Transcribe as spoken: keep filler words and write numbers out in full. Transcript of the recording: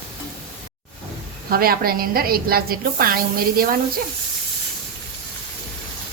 હવે આપણે એની અંદર એક ગ્લાસ જેટલું પાણી ઉમેરી દેવાનું છે.